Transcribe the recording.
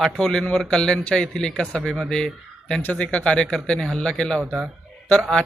आठवलेंवर कल्याणच्या येथील एका सभेमध्ये त्यांच्याच एका कार्यकर्त्याने हल्ला केला होता. तर.